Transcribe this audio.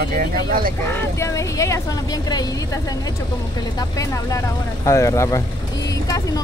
Y le dije yo, Katia, y ellas son las bien creíditas, se han hecho como que les da pena hablar ahora. Ah, de verdad, pues. Y casi no.